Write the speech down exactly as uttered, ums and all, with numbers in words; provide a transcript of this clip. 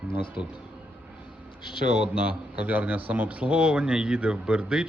У нас тут ще одна кав'ярня самообслуговування їде в Бердич.